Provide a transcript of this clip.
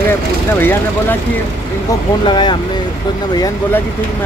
उसने भैया ने बोला कि इनको फ़ोन लगाया हमने, तो उसने भैया ने बोला कि ठीक मैं।